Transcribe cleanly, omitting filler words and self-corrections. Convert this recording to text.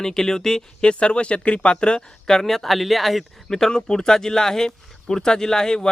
केली होती. हे सर्व शेतकरी पात्र करण्यात आलेले आहेत. मित्रांनो, पुढचा जिल्हा आहे.